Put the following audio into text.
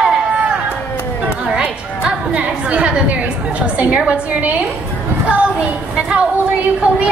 All right, up next we have a very special singer. What's your name? Kobe. And how old are you, Kobe?